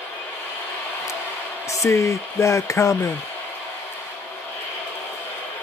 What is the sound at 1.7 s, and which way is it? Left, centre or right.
Speech, left.